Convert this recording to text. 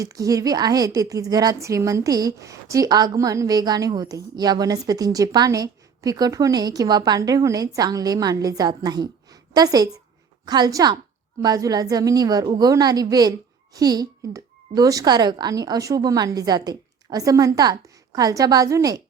जितकी हिरवी आहे तितकीच घरात श्रीमंतीची आगमन वेगाने होते. या वनस्पतींचे पाने फिकट होणे किंवा पांढरे होणे चांगले मानले जात नाही. तसेच खालच्या बाजूला जमिनीवर उगवणारी वेल ही दोषकारक आणि अशुभ मानली जाते. असं म्हणतात, खालच्या बाजूने.